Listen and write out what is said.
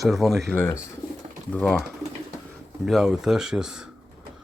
Czerwonych ile jest? Dwa. Biały też jest.